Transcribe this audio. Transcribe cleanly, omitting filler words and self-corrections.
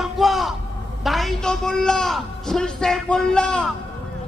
과 나이도 몰라, 출생 몰라.